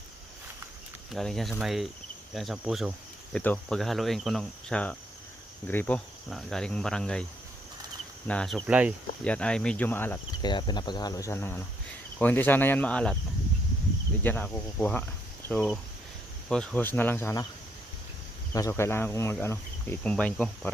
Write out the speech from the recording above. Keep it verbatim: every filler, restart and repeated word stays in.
Galing dyan sa may, yan sa puso. Ito, paghahaluin ko ng sa gripo na galing barangay na supply. Yan ay medyo maalat, kaya pinapaghalo siya ng ano. Kung hindi sana yan maalat, hindi dyan ako kukuha. So hose hose na lang sana. Kaso kailangan kong mag ano, i-combine ko para.